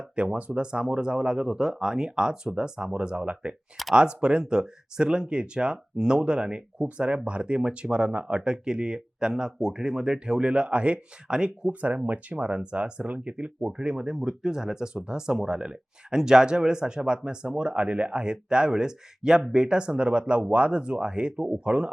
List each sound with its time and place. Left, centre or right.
0.2 s speech: right
11.7 s speech: right